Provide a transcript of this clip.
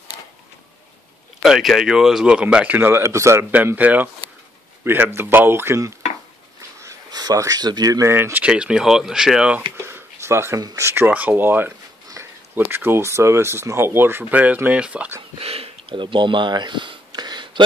Okay guys, welcome back to another episode of Ben Power. We have the Vulcan. Fuck, she's a beaut, man. She keeps me hot in the shower. Fucking strike a light. Electrical services and hot water repairs, man. Fucking the bomb, eh? So